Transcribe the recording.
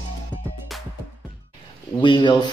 We will